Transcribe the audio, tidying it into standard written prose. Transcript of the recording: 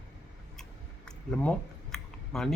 Lemak, manis.